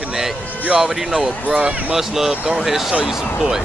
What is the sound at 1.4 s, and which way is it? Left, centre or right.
Speech, right.